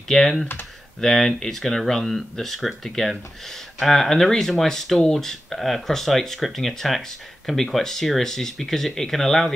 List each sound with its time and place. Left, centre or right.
0.1 s speech: centre